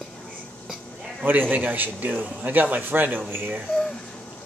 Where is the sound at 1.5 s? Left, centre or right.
Right.